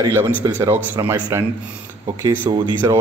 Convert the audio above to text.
11 spell Zerroxx from my friend. Okay, so these are